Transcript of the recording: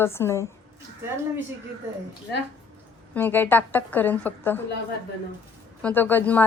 नाही. चल ना, मी शिकवत आहे. मी काही टाकटाक करेन फक्त. पुलाव भात बनव. मग तो गज.